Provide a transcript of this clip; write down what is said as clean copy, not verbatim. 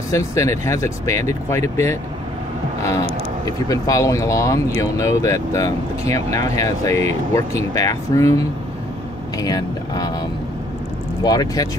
Since then, it has expanded quite a bit. If you've been following along, you'll know that the camp now has a working bathroom and water catch.